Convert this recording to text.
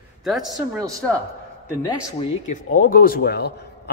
That's some real stuff. The next week, if all goes well,